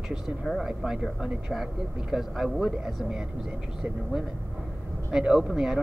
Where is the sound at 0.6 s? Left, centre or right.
Centre.